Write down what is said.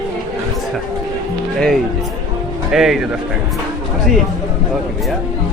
আচ্ছা, এই যে 10 টাকা। ওকে ভাইয়া।